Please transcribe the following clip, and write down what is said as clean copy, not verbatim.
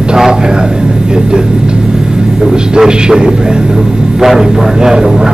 Top hat, and it didn't. It was disc shape, and Barney Barnett over